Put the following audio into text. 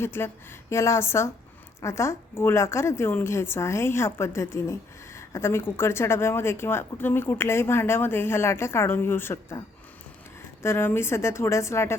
घेतल्यात. याला असं आता गोलाकार देऊन घ्यायचं आहे ह्या पद्धतीने. आता मी कुकरच्या डब्यामध्ये किंवा तुम्ही कुठल्याही भांड्यामध्ये ह्या लाट्या काढून घेऊ शकता. तर मी सध्या थोड्याच लाट्या.